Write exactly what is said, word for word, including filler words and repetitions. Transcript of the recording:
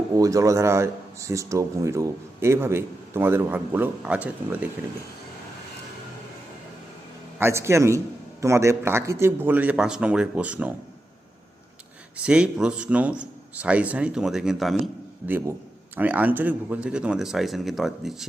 ও জলধারা সৃষ্ট ভূমিরূপ। এইভাবে তোমাদের ভাগগুলো আছে, তোমরা দেখে নেবে। আজকে আমি তোমাদের প্রাকৃতিক ভূগোলের যে পাঁচ নম্বরের প্রশ্ন, সেই প্রশ্ন সাজেশানই তোমাদের কিন্তু আমি দেব। আমি আঞ্চলিক ভূগোল থেকে তোমাদের সাজেশান কিন্তু আজ দিচ্ছি।